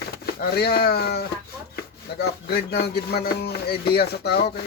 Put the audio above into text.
Arya, nag-upgrade na gid man ang idea sa tao kay.